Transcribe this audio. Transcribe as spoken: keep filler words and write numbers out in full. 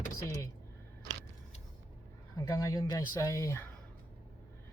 Kasi hanggang ngayon, guys, ay.